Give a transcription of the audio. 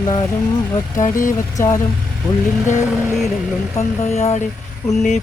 എന്നാലും ഒറ്റടി വെച്ചാലും ഉള്ളിന്റെ ഉള്ളിലെന്നും തന്തയാടി ഉണ്ണി.